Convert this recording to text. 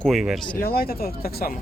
Якої версії? Для лайта то так само.